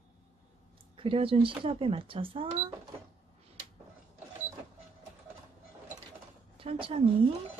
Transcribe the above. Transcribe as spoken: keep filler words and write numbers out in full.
그려준 시접에 맞춰서 천천히.